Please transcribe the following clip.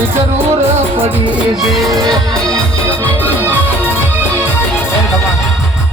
જરૂર પડી છે.